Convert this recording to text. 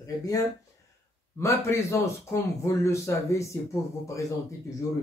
Très bien. Ma présence, comme vous le savez, c'est pour vous présenter toujours.